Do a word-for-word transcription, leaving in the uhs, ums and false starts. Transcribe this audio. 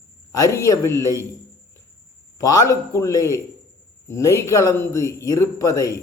அறியவில்லை. பாலுக்குள்ளே நெய் கலந்து இருப்பதை.